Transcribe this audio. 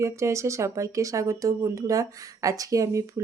চয়েসে সবাইকে স্বাগত। বন্ধুরা, আজকে আমি ফুল।